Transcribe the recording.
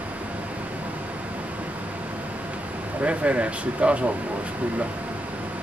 Referenssitason voisi kyllä.